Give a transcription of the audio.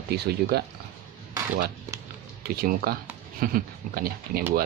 Tisu juga buat cuci muka. Bukan ya, ini buat.